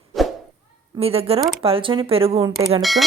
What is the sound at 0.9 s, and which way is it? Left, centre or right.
A woman's voice, right.